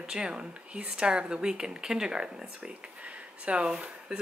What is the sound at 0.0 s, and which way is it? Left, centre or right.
Speech, centre.